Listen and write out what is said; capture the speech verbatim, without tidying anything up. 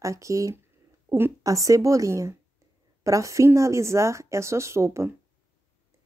aqui a cebolinha para finalizar essa sopa.